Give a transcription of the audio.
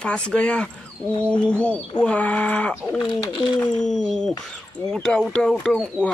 फंस गया। वाह, उठा उठा उठा।